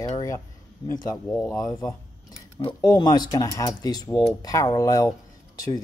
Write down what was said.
Area. Move that wall over. We're almost going to have this wall parallel to